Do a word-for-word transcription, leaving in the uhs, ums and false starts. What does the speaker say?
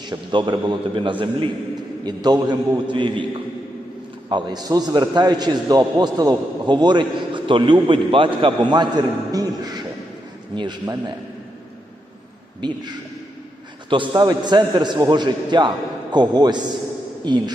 Щоб добре було тобі на землі і довгим був твій вік. Але Ісус, звертаючись до апостолів, говорить, хто любить батька або матір більше, ніж мене. Більше. Хто ставить центр свого життя когось іншого.